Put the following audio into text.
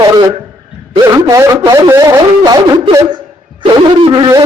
এরপর।